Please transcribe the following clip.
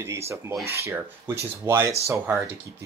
Of moisture, which is why it's so hard to keep